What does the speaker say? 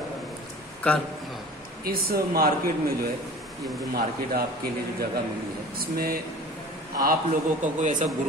Car. हाँ, इस market में जो है, ये जो मार्केट आपके लिए जो जगह मिली है, इसमें आप लोगों का कोई ऐसा ग्रुप?